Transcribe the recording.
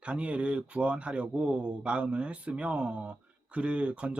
다니엘을 구원하려고 마음을 쓰며 그를 건져.